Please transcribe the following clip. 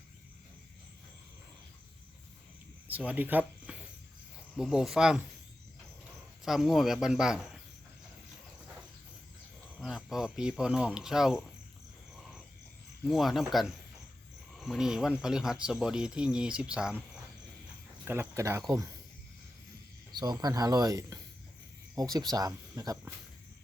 สวัสดีครับ โบโบฟาร์ม ฟาร์มงัวแบบบ้านๆ มาพ่อพี่พ่อน้องเช่า งัวนำกัน มื้อนี้วันพฤหัสบดีที่ 23 กรกฎาคม 2563 นะครับ